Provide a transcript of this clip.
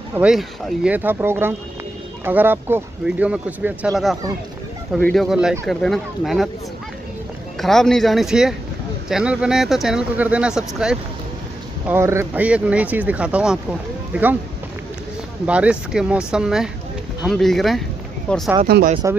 तो भाई ये था प्रोग्राम। अगर आपको वीडियो में कुछ भी अच्छा लगा हो तो वीडियो को लाइक कर देना, मेहनत ख़राब नहीं जानी चाहिए। चैनल पर नए हैं तो चैनल को कर देना सब्सक्राइब। और भाई एक नई चीज़ दिखाता हूँ आपको, दिखाऊँ? बारिश के मौसम में हम भीग रहे हैं और साथ हम भाई साहब।